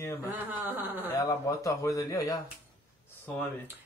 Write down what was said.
Ela bota o arroz ali, ó, já some.